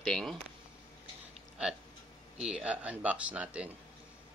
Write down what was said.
At i-unbox natin.